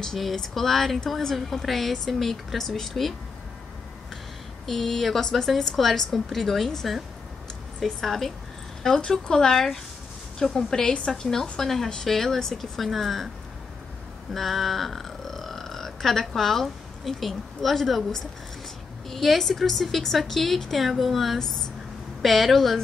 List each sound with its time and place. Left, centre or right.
0.0 s speech: centre
4.6 s speech: centre
14.3 s speech: centre